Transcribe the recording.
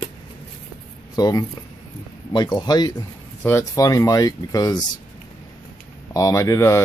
So Michael Heidt. So that's funny, Mike, because I did a